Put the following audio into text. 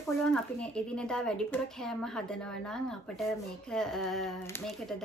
පුළුවන් අපි එදිනෙදා වැඩිපුර කෑම හදනවා නම් අපට මේකට.